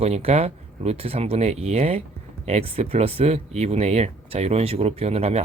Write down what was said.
거니까 루트 3분의 2에 x 플러스 2분의 1. 자, 이런 식으로 표현을 하면.